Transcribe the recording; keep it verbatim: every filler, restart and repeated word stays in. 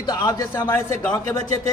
तो आप जैसे हमारे से गांव के बच्चे थे।